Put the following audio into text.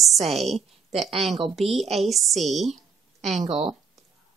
Say that angle BAC, angle